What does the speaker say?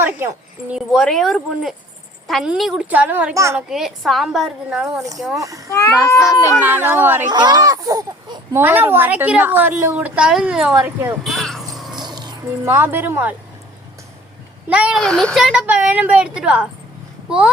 உரைக்கும். நீ ஒரே ஒரு பொண்ணு, தண்ணி குடிச்சாலும் உரைக்கும் உனக்கு, சாம்பார் தின்னாலும் உரைக்கும், ரசம் தின்னாலும் உரைக்கும். ஆனா உரைக்கிற பொருள் கொடுத்தாலும் நீ உரைக்கும். நீ மாபெரும் ஆள். நான் எனக்கு மிச்சம் டப்பா வேணும், போய் எடுத்துட்டு வா. போ.